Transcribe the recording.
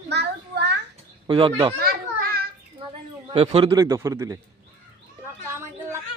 ওই জগ দাও, ওই ফরিদুলেক দাও, ফরিদুলে।